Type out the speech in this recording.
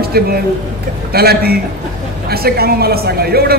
Constable, तलाठी असे कामं मला सांगा. एवढं.